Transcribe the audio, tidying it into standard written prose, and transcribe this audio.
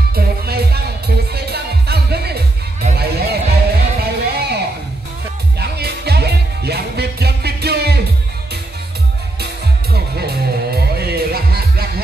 ตูดไม่ตั้งตูดไม่ตั้งตั้งขึ้นนี่ ไปแล้วไปแล้วไปแล้ว ยังอีกยังอีก ยังบิดยังบิดอยู่ โอ้โห รักฮะรักฮะ